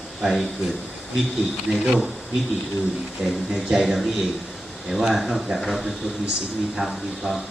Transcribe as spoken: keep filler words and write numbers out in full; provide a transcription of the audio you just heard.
ไปเกิดมิติในโลกมิติอื่น แต่อยู่ในใจเรานี่เอง แต่ว่านอกจากเราเป็นคนมีศีลมีธรรมมีความ